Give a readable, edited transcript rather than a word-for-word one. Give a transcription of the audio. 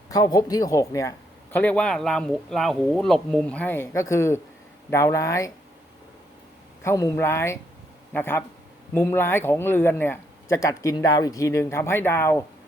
เข้าภพที่6เนี่ยเขาเรียกว่าราหูหลบมุมให้ก็คือดาวร้าย เข้ามุมร้าย นะครับ มุมร้ายของเรือนเนี่ยจะกัดกินดาวอีกทีหนึ่งทำให้ดาว